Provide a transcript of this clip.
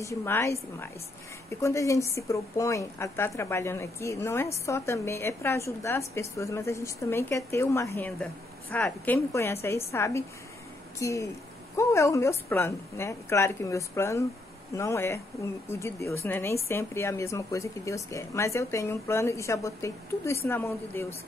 Mais e mais. E quando a gente se propõe a estar trabalhando aqui, não é só também, é para ajudar as pessoas, mas a gente também quer ter uma renda, sabe? Quem me conhece aí sabe que qual é os meus planos, né? Claro que meus planos não é o de Deus, né? Nem sempre é a mesma coisa que Deus quer. Mas eu tenho um plano e já botei tudo isso na mão de Deus.